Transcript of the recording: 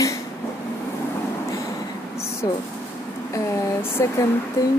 So, second thing.